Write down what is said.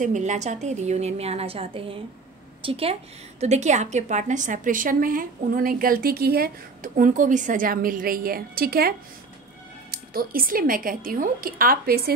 मिलना चाहते हैं, रियूनियन में आना चाहते हैं, ठीक है। तो देखिए आपके पार्टनर सेपरेशन में है, उन्होंने गलती की है तो उनको भी सज़ा मिल रही है, ठीक है। तो इसलिए मैं कहती हूँ कि आप पेशेंस।